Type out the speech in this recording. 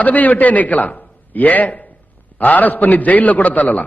பதவியை விட்டே நீக்கலாம். ஏன் அரெஸ்ட் பண்ணி ஜெயில கூட தள்ளலாம்.